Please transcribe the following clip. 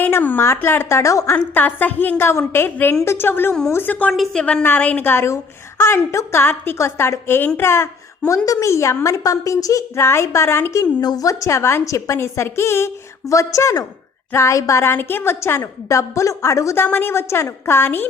మాట్లాడతాడో అంత అసహ్యంగా ఉంటే రెండు చెవులు మూసుకోండి శివనారాయణ గారు అంటూ కార్తీక్ వస్తాడు. ఏంట్రా ముందు మీ అమ్మని పంపించి రాయబారానికి నువ్వొచ్చావా అని చెప్పనేసరికి వచ్చాను, రాయబారానికే వచ్చాను, డబ్బులు అడుగుదామని వచ్చాను, కానీ